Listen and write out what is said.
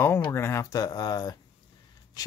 We're going to have to